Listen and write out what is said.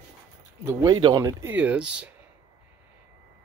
The weight on it is